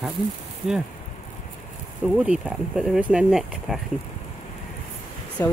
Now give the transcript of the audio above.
Pattern, yeah. The woody pattern, but there isn't a net pattern. So